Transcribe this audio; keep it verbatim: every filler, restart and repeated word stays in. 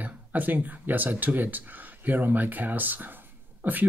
I think, yes, I took it here on my cask a few.